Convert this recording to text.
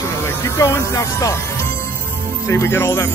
Keep going, now stop. See, we get all that.